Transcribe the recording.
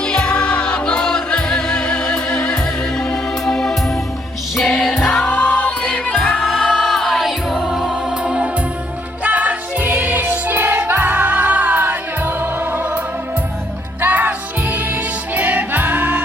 Яворы. В зеленым гаю пташки śpiewają, ptaszki śpiewają.